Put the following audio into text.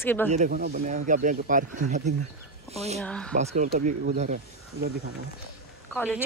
ये देखो ना बने कि अब पार्क बना देंगे। ओ यार बास्केटबॉल तो अभी उधर है, उधर दिखाऊंगा। कॉलेज।